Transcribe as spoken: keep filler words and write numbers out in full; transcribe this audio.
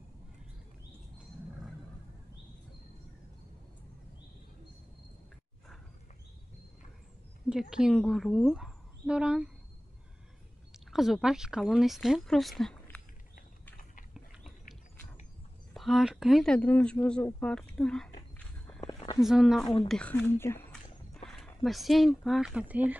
Инҷа кенгуру доранд. Зоопарки калон нест, просто парк. Дар дурунаш бо зоопарк доранд. Зона отдыха инҷа. Бассейн, парк, отель.